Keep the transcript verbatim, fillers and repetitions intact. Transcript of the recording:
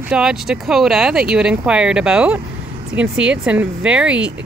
Dodge Dakota that you had inquired about. As you can see, it's in very